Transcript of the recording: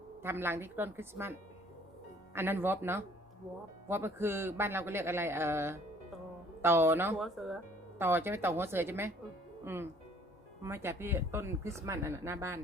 ทำรังที่ต้นคริสต์มาสอันนั้น wasp เนาะ Wasp. Wasp ก็คือบ้านเราก็เรียกอะไร ต่อ ต่อเนาะ หัวเสือ ต่อใช่ไหมต่อหัวเสือใช่ไหม อืม มาจากที่ต้นคริสต์มาสอันน่ะหน้าบ้าน